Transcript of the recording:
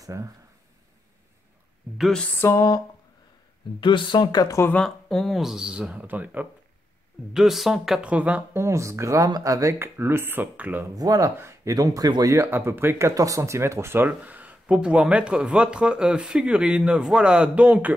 291, attendez, hop, 291 grammes avec le socle. Voilà. Et donc prévoyez à peu près 14 cm au sol pour pouvoir mettre votre figurine. Voilà, donc.